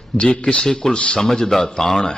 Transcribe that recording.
جے کسے کول سمجھ دا تان۔